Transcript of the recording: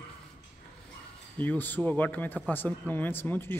E o Sul agora também está passando por momentos muito